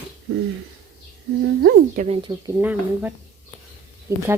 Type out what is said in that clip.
จะเป็นชูกินน้ำมันวัด กินข้าว